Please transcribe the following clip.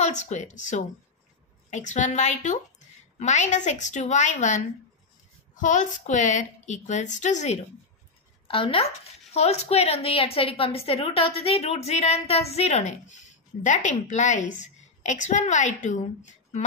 Whole square. So x1 y2 minus x2 y1 whole square equals to 0. అవునా? Whole square ఉంది, అటు సైడ్కి పంపిస్తే రూట్ అవుతుంది. రూట్ 0 ఎంత? జీరోనే. That implies x1 y2.